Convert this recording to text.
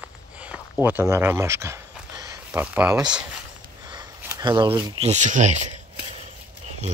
Вот она, ромашка, попалась. Она уже тут засыхает.